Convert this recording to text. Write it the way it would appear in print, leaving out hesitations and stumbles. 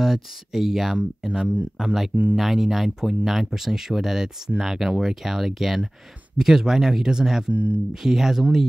yeah, I'm like 99.9% sure that it's not gonna work out again, because right now he doesn't have, he has only